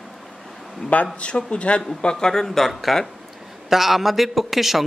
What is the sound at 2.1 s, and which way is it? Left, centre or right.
A man's voice, centre.